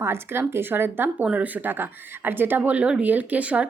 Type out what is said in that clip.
5 গ্রাম কেশরের দাম 1500 টাকা। আর যেটা বললো রিয়েল কেশর।